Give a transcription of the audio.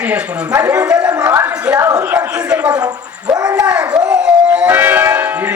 చేసుకున్నాను. మళ్ళీ తీసుకెళ్ళిపోతాం. గోవిందా గో.